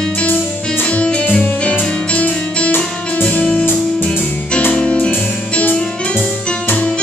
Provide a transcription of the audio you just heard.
(no speech)